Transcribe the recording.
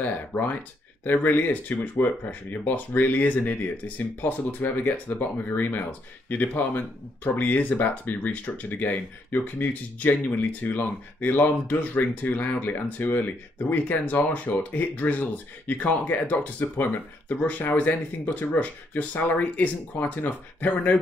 Right? There really is too much work pressure. Your boss really is an idiot. It's impossible to ever get to the bottom of your emails. Your department probably is about to be restructured again. Your commute is genuinely too long. The alarm does ring too loudly and too early. The weekends are short. It drizzles. You can't get a doctor's appointment. The rush hour is anything but a rush. Your salary isn't quite enough. There are no